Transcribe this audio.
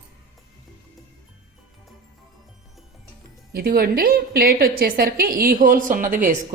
ఇదిగోండి ప్లేట్ వచ్చేసరికి ఈ హోల్స్ ఉన్నది వేసుకో.